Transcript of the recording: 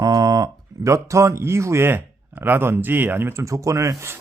몇 턴 이후에 라든지 아니면 좀 조건을